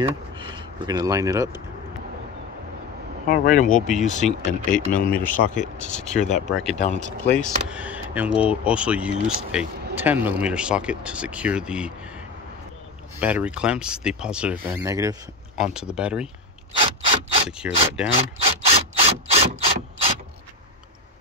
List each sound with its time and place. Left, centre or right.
0.0 s speech: centre
3.3 s speech: left
5.1 s speech: centre
5.5 s speech: left
6.5 s speech: centre
6.8 s speech: left
7.6 s speech: centre
13.2 s speech: centre
16.7 s mechanisms: centre
17.5 s speech: centre
18.4 s rub: centre
19.6 s ratchet: centre